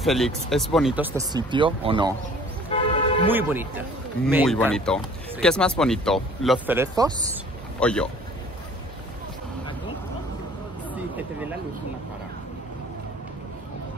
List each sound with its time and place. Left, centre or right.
0.0 s speech: centre
2.7 s toot: centre
3.3 s speech: centre
7.8 s speech: centre